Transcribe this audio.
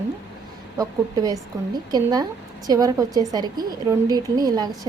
ఒక కుట్టు వేసుకోండి. కింద చివరికి వచ్చేసరికి రెండింటిని ఇలాగ.